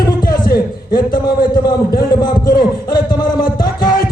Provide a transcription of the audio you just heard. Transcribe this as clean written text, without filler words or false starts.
મૂક્યા છે એ તમામે તમામ દંડ માફ કરો અને તમારામાં તાકાત.